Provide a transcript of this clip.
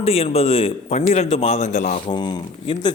என்பது 12 மாதங்களாகும். இந்த